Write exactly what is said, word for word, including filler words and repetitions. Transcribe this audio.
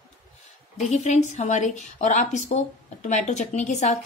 देखिए फ्रेंड्स हमारे, और आप इसको टोमेटो चटनी के साथ।